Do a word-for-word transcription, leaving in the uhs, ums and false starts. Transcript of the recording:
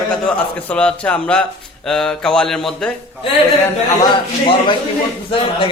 তো আজকে চলে যাচ্ছে আমরা আহ, কাওয়ালের মধ্যে। দেখেন আমার বড় ভাই কি বলতেছে।